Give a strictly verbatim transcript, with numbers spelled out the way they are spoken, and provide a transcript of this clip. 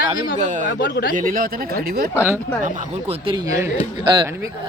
आम्ही ग- गेलेलो होता ना गाडीवर, मागून कोणतरी येईल आणि मी.